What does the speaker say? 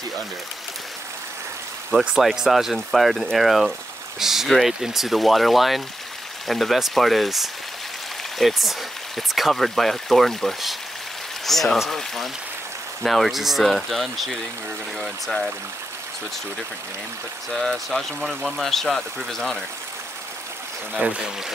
Under. Looks like Sajan fired an arrow straight into the water line, and the best part is it's covered by a thorn bush. Yeah, so it's really fun. Now we're just we were all done shooting. We were gonna go inside and switch to a different game, but Sajan wanted one last shot to prove his honor. So now we're dealing with